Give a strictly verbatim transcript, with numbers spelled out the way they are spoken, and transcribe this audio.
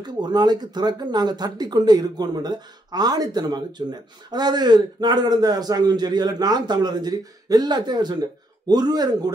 ஒரு நாளைக்கு திறக்கும், நாங்கள் தட்டி கொண்டே இருக்கணும்ன்றதை ஆணித்தனமாக சொன்னேன். அதாவது நாடு கடந்த அரசாங்கமும் சரி, அல்ல நான் தமிழரும் சரி, எல்லாத்தையும் சொன்னேன். ஒருவரும் கூட.